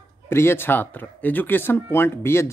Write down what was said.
प्रिय छात्र, education point BH।